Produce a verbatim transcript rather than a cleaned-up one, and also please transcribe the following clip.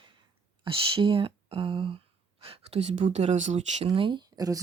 А ще е, хтось буде розлучений,